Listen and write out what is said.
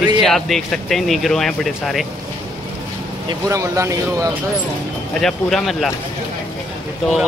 पीछे आप देख सकते हैं नीग्रो हैं बड़े सारे। ये पूरा मोहल्ला नीग्रो है। अच्छा पूरा मोहल्ला। तो।